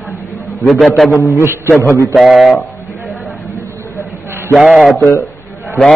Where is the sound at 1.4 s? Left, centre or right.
Right.